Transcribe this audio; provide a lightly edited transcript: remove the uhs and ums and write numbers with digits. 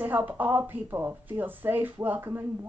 To help all people feel safe, welcome, and